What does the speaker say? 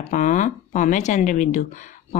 प में चंद्रबिंदु।